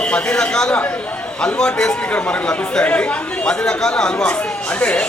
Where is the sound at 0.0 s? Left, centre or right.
Centre.